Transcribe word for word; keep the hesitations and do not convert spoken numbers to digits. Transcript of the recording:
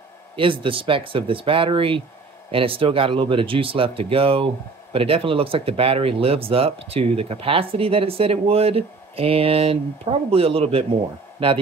is the specs of this battery, and it's still got a little bit of juice left to go, but it definitely looks like the battery lives up to the capacity that it said it would, and probably a little bit more. Now, the